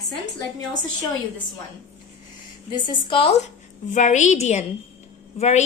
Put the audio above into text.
Let me also show you this one. This is called Viridian.